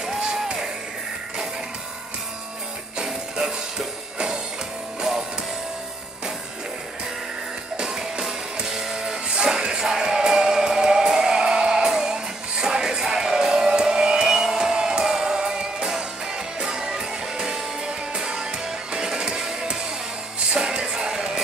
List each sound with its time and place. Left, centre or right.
0.0 s music: centre
3.0 s music: centre
7.7 s music: centre